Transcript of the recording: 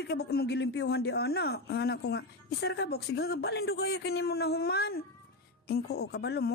Kabuk imong gilimpyuhan di ana. Ang anak ko nga, isa ra ka bok sige balin dugay kani mo na human. Ingko o kabalo mo.